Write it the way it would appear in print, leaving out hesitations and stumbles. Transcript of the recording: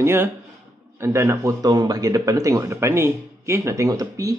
Anda nak potong bahagian depan tu, tengok depan ni. Okey, nak tengok tepi.